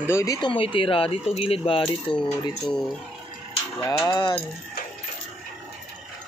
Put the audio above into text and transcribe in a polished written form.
Doy, dito mo itira. Dito gilid ba? Dito, dito. Yan.